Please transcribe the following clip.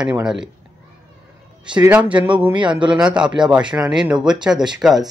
म्हणाले. श्रीराम जन्मभूमी आंदोलनात आपल्या भाषणाने 90च्या दशकात.